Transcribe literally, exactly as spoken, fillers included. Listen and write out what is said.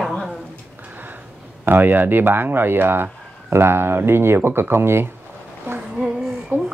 Rồi đi bán rồi là đi nhiều có cực không Nhi? Cũng.